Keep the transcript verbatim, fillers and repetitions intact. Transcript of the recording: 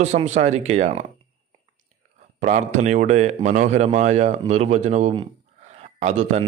സംസാരിക്കുകയാണ്. പ്രാർത്ഥനയുടെ മനോഹരമായ നിർവചനവും അത് തന്നെ.